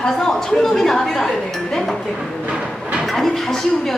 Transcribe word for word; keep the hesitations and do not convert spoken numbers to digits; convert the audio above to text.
가서 청록이 나왔다. 네? 아니, 다시 우려.